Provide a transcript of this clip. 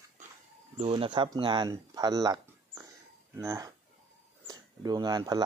ดูนะครับงานพันหลัก นะ ดูงานพันหลัก